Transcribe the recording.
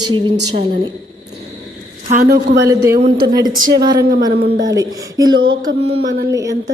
జీవించాలని. హానోకు వలె దేవునితో నడిచే వారంగా మనం ఉండాలి. ఈ లోకము మనల్ని ఎంత